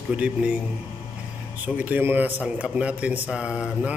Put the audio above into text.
Good evening. So ito yung mga sangkap natin sa.